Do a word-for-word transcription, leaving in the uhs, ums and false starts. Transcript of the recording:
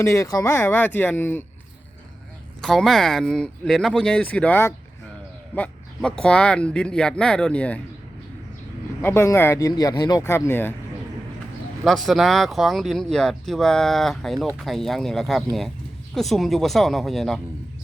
นี่เขามาว่าเทียน เขามาอั่นเหรียญน้ำพ่อใหญ่ซื้อดอก มามาขวานดินเอียดหน้าเดี๋ยวนี้ มาเบิ่งอ่าดินเอียดให้นกครับเนี่ย ลักษณะของดินเอียดที่ว่าให้นกให้หยังนี่แหละครับเนี่ยคือซุ่มอยู่บ่เศร้าเนาะพ่อใหญ่เนาะ